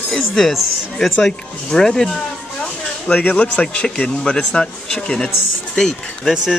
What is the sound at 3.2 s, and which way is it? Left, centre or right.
A man's voice, left.